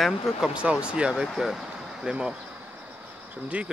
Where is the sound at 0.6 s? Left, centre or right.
Centre.